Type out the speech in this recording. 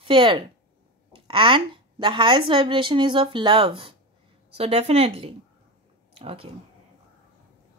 Fear. And the highest vibration is of love. So definitely. Okay.